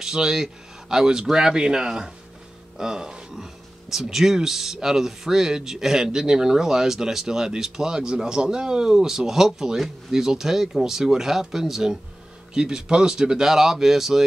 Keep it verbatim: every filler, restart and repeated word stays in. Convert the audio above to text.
Actually, I was grabbing uh, um, some juice out of the fridge and didn't even realize that I still had these plugs, and I was like, no. So hopefully these will take and we'll see what happens and keep you posted. But that obviously